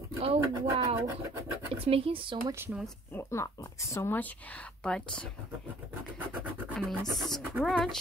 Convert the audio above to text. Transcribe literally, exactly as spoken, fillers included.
Oh wow. It's making so much noise. Well, not like so much, but I mean, scratch.